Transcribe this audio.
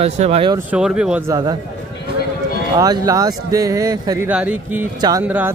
अच्छा भाई, और शोर भी बहुत ज़्यादा। आज लास्ट डे है ख़रीदारी की, चांद रात।